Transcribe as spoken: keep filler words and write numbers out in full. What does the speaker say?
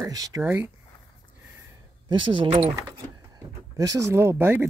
Is straight. This is a little, this is a little baby.